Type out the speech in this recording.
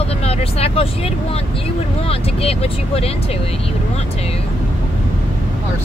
The motorcycles, you would want to get what you put into it. You would want to.